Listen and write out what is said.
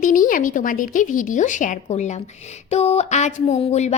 দিনই আমি তোমাদেরকে ভিডিও শেয়ার করলাম। তো আজ মঙ্গলবার।